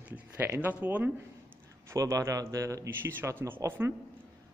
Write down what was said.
Verändert worden. Vorher war da die Schießscharte noch offen.